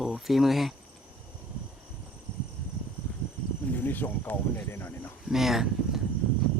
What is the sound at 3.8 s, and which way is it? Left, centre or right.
Speech, left.